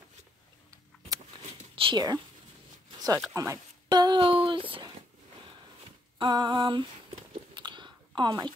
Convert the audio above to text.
Cheer. So like all my bows, all my